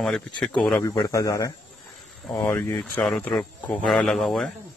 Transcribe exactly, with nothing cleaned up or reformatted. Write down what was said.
हमारे पीछे कोहरा भी बढ़ता जा रहा है और ये चारों तरफ कोहरा लगा हुआ है।